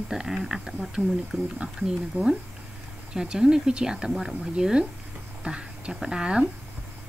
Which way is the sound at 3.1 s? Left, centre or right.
Centre.